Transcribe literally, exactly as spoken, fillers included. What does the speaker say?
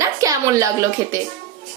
কেমন লাগলো খেতে।